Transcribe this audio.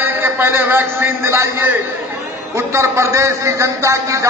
कि पहले वैक्सीन दिलाइए। उत्तर प्रदेश की जनता की।